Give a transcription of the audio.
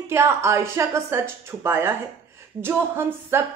क्या आयशा का सच छुपाया है जो हम सब?